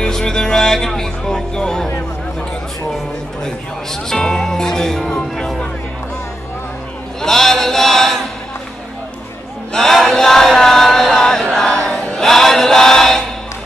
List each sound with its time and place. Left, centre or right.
0.0 s music: centre
3.4 s music: centre
7.2 s chant: centre
9.7 s chant: centre
12.2 s chant: centre